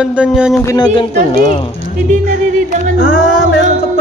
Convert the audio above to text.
Ganda niyan yung ginaganto na. Hindi nare-read ang ano. Ah, meron ka.